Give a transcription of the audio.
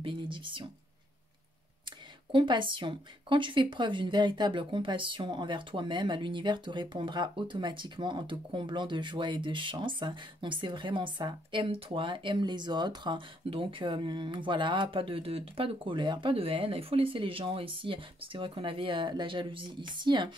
Bénédiction. Compassion. Quand tu fais preuve d'une véritable compassion envers toi-même, l'univers te répondra automatiquement en te comblant de joie et de chance. Donc c'est vraiment ça. Aime-toi, aime les autres. Donc voilà, pas de colère, pas de haine. Il faut laisser les gens ici, parce que c'est vrai qu'on avait la jalousie ici.